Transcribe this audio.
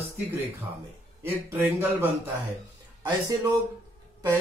मस्तिष्क रेखा में एक ट्रायंगल बनता है। ऐसे लोग।